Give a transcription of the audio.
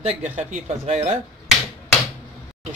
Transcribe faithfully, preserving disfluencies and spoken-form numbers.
دقة خفيفة صغيرة.